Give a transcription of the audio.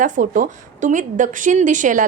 Photo तुम्ही दक्षिण दिशेला.